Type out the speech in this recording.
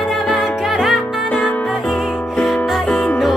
だわからない愛の。